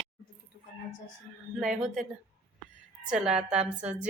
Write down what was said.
नाही होते ना. चला आता आमचं.